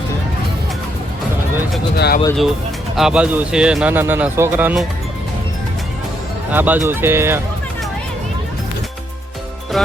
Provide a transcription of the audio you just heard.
તમે જોઈ શકો છો, આ બાજુ છે નાના નાના છોકરાનું, આ બાજુ છે.